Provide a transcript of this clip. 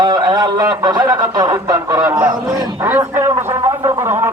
আল্লাহ, বজায় রাখার তৌফিক দান করো আল্লাহ। ফিলিস্তিনের মুসলমানদের উপর।